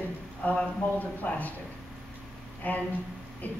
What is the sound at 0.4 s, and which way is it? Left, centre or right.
Speech, left.